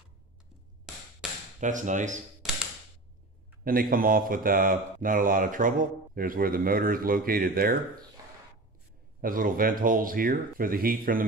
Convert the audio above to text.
That's nice. And they come off with not a lot of trouble. There's where the motor is located there. Has little vent holes here for the heat from the